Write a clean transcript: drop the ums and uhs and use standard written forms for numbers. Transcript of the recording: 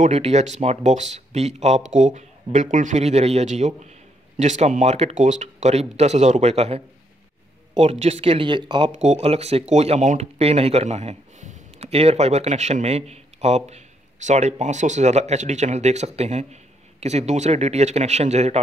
DTH smart box भी आपको बिल्कुल फ्री दे रही है जियो, जिसका मार्केट कॉस्ट करीब 10,000 रुपये का है और जिसके लिए आपको अलग से कोई अमाउंट पे नहीं करना है। Air fibre connection में आप 550 से ज़्यादा HD channel देख सकते हैं। किसी दूसरे DTH connection जैसे।